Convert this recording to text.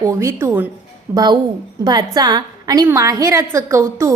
ओवीतून भाऊ, भाचा आणि माहेराचं कौतुक.